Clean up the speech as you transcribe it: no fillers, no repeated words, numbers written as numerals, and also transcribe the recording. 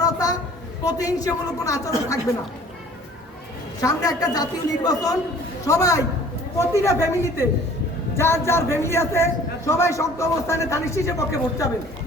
প্রতিহিংসামূলক কোনো আচরণ থাকবে না। সামনে একটা জাতীয় নির্বাচন, সবাই প্রতিটা ফ্যামিলিতে যার যার ফ্যামিলি আছে সবাই শক্ত অবস্থানে ধানের শীষের পক্ষে ভোট চাবেন।